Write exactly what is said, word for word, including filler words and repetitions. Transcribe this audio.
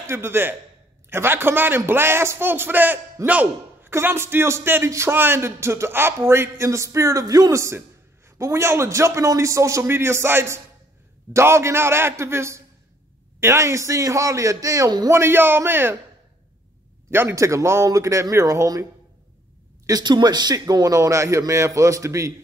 To that. Have I come out and blast folks for that? No, because I'm still steady trying to, to, to operate in the spirit of unison. But when y'all are jumping on these social media sites, dogging out activists, and I ain't seen hardly a damn one of y'all, man. Y'all need to take a long look at that mirror, homie. It's too much shit going on out here, man, for us to be.